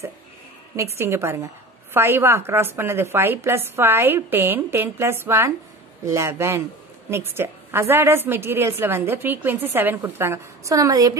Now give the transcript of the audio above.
Next இங்க பாருங்க, 5 cross பண்ணது 5 plus 5 10, 10 plus 1 11. Next hazardous மெட்டீரியல்ஸ்ல வந்து ஃப்ரீக்வன்சி 7 கொடுத்தாங்க. ஸோ நம்ம அதை எப்படி